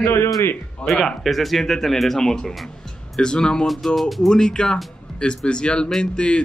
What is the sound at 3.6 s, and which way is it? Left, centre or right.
Speech, centre.